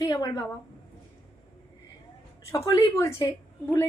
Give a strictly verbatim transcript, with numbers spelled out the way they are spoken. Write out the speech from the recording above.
আমার বাবা। সকলেই বলছে ভুলে।